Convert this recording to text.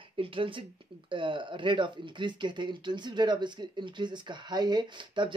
Intrinsic rate of increase कहते हैं। Intrinsic rate of increase इसका हाई है, तब।